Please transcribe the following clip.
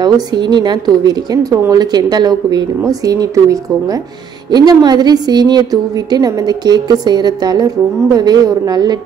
அளவு சீனி நான் தூவிருக்கேன். ஸோ உங்களுக்கு எந்த அளவுக்கு வேணுமோ சீனி தூவிக்கோங்க. இந்த மாதிரி சீனியை தூவிட்டு நம்ம இந்த கேக்கு செய்கிறதால ரொம்பவே ஒரு நல்ல